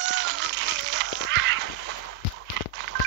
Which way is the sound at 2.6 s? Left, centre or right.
Right.